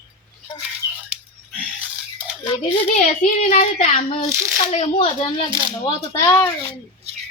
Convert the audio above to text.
এটি যদি সিঁড়ি না দিতাম, সুকালে মুহ দেন লাগবে না, ও তো তার।